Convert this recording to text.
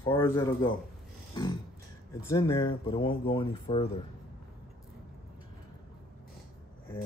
Far as that'll go. It's in there, but it won't go any further.